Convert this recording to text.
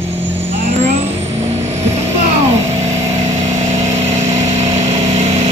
Ladder up. Come on.